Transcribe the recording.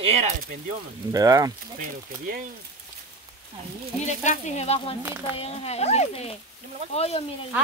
Era, dependió, man. ¿Verdad? Pero que bien. Mire, casi se va Juancito ahí en ese hoyo, mire.